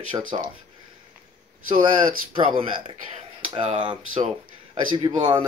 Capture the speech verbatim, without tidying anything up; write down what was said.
It shuts off. So that's problematic. Uh, so I see people on